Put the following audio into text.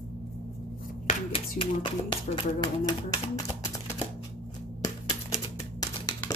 Can we get two more, please, for Virgo and their person?